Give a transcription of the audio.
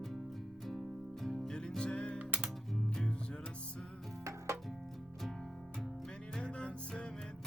Gelince güz yarası. Beni neden sevmedin?